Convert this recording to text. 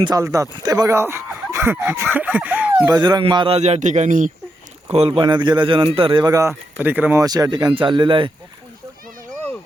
चालतात ते बघा. बजरंग महाराज या ठिकाणी खोल पाण्यात गेल्याच्या नंतर हे बघा, परिक्रमावासी या ठिकाणी चाललेलं आहे.